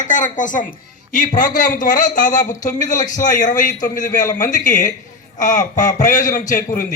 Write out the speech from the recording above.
సహకారం కోసం ఈ ప్రోగ్రాం ద్వారా దాదాపు 9,29,000 మందికి ప్రయోజనం చేకూరింది.